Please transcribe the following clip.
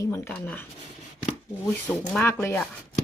เหมือนกันนะ อุ้ยสูงมากเลยอะ